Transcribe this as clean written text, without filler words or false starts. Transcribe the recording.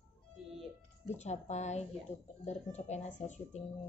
Dicapai gitu dari pencapaian hasil syuting.